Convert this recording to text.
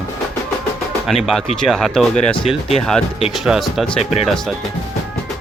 आणि बाकीचे हात वगैरे असतील ते हात एक्स्ट्रा असतात, सेपरेट असतात ते.